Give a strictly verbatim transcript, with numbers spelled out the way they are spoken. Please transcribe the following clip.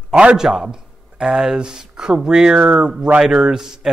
Our job as career writers,